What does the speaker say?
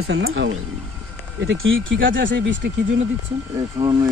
না? হ্যাঁ ভাই। এটা কি কি কাজে আসে এই বিষটা, কি জন্য দিচ্ছেন? এখন?